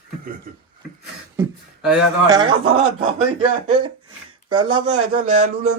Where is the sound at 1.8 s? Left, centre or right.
Centre.